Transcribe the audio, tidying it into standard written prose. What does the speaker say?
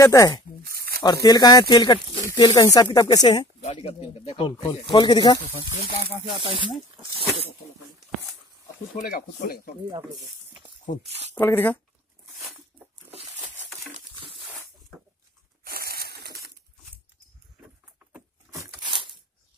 जाता है। और तेल कहाँ है? तेल का हिसाब किताब कैसे है? गाड़ी का तेल खोल के दिखा। तेल कहाँ से आता है इसमें? खुद खोलेगा, खुद खोलेगा, खोल के दिखा।